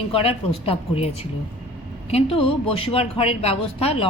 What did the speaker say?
করার প্রস্তাব করিয়াছিল, কিন্তু বসিবার ঘরের ব্যবস্থা।